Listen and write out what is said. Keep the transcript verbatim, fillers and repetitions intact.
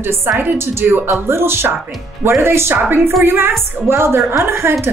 Decided to do a little shopping. What are they shopping for, you ask? Well, they're on a hunt to